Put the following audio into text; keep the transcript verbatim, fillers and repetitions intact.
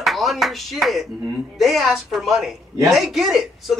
On your shit, Mm-hmm. they ask for money. Yeah. They get it. So.